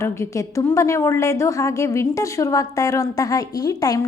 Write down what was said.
ಆರೋಗ್ಯಕ್ಕೆ ತುಂಬಾ ಒಳ್ಳೆಯದು. ಹಾಗೆ ವಿಂಟರ್ ಶುರುವಾಗ್ತಾ ಇರುವಂತಹ ಈ ಟೈಮ್.